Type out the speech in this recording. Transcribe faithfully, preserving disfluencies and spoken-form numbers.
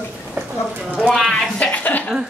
What?